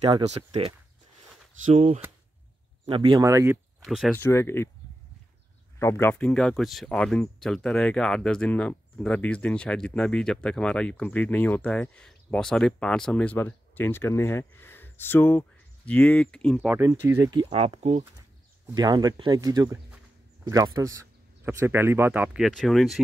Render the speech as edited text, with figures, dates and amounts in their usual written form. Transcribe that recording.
तैयार कर सकते हैं। सो अभी हमारा ये प्रोसेस जो है टॉप ग्राफ्टिंग का कुछ और दिन चलता रहेगा, 8-10 दिन, 15-20 दिन शायद, जितना भी, जब तक हमारा ये कंप्लीट नहीं होता है। बहुत सारे पार्ट्स हमने इस बार चेंज करने हैं। सो ये एक इम्पॉर्टेंट चीज़ है कि आपको ध्यान रखना है कि जो ग्राफ्टर्स सबसे पहली बात आपके अच्छे होने चाहिए।